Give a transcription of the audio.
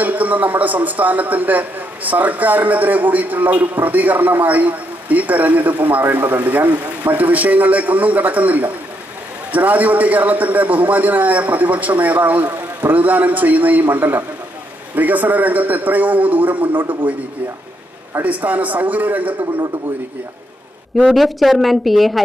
നിൽക്കുന്ന നമ്മുടെ സംസ്ഥാനത്തിന്റെ സർക്കാരിനെതിരെ കൂടിയിട്ടുള്ള ഒരു പ്രതികരണമായി ഈ തെരഞ്ഞെടുപ്പ് മാറേണ്ടതുണ്ട്. ഞാൻ മറ്റു വിഷയങ്ങളിലേക്കൊന്നും കടക്കുന്നില്ല. ജനാധിപത്യ കേരളത്തിന്റെ ബഹുമാന്യനായ പ്രതിപക്ഷ നേതാവ് പ്രതിനിധാനം ചെയ്യുന്ന ഈ മണ്ഡലം വികസന രംഗത്ത് എത്രയോ ദൂരം മുന്നോട്ട് പോയിരിക്കുക, അടിസ്ഥാന സൗകര്യ രംഗത്ത് മുന്നോട്ട് പോയിരിക്കുക. UDF chairman PA.